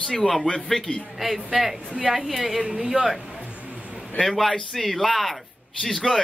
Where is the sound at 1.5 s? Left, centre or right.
Centre.